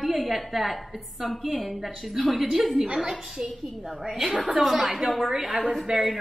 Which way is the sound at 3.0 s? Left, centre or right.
Centre.